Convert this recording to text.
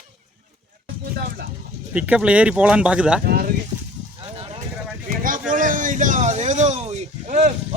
பிக்கப்பில் ஏறி போகலான்னு பார்க்குதா? ஏதோ.